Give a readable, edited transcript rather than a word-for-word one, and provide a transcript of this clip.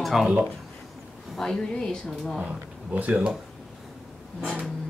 Count. A lot. But usually it's a lot. Was it a lot?